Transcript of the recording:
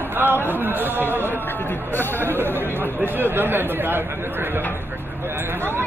They should have done that in the back.